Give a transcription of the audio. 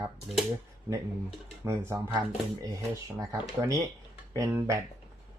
หรือ 12,000 mAh นะครับ ตัวนี้เป็นแบต